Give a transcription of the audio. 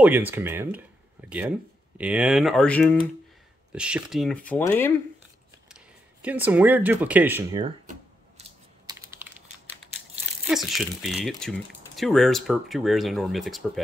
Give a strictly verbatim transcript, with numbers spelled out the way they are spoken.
Kolaghan's Command, again, and Arjun, the Shifting Flame. Getting some weird duplication here. I guess it shouldn't be. You get two, two rares per two rares and or mythics per pack.